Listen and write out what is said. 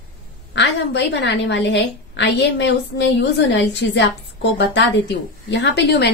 आज हम वही बनाने वाले हैं। आइए मैं उसमें यूज होने वाली चीजें आपको बता देती हूँ। यहाँ पे ली मैंने।